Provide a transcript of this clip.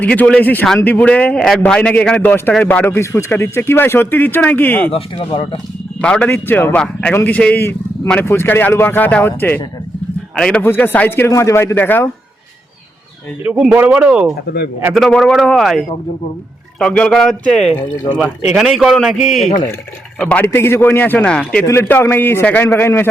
আজকে চলে এসেছি শান্তিপুরে। এক ভাই নাকি এখানে 10 টাকায় 12 পিস ফুচকা দিচ্ছে। কি ভাই, সত্যি দিচ্ছ নাকি? 10 টাকা 12টা। 12টা দিচ্ছ? বাহ। এখন কি সেই মানে ফুচকারি আলু মাখাটা হচ্ছে? আর একটা ফুচকার সাইজ কিরকম আছে ভাই, একটু দেখাও। এরকম বড় বড়, এতটা বড় বড় হয়? টক জল করবো। টক জল করা হচ্ছে। বাহ, এখানেই করো নাকি? বাড়িতে কিছু করে নিয়ে আসো না? তেঁতুলের টক নাকি স্যাকাইন ফ্যাকাইন?